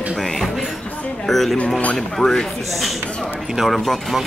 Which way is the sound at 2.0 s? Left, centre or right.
Centre.